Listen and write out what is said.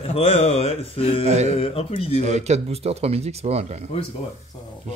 Ouais, c'est un peu l'idée. Ouais. 4 boosters, 3 mythiques, c'est pas mal quand même. Oui, c'est pas mal. Ça,